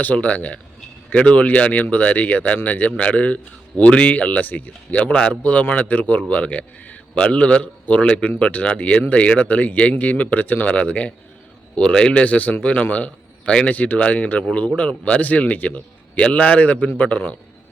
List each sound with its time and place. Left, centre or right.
0.0 s a man's voice: left
5.4 s a man's voice: left
11.8 s a man's voice: centre
12.2 s a man's voice: left
13.7 s a man's voice: left